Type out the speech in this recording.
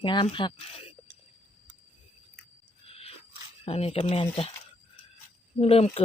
งามคัก อันนี้ก็แม่นจ้ะ เริ่มเกิด